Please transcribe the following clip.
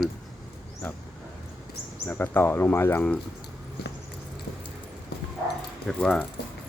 ครับ แล้วก็ต่อลงมายัง เรียกว่า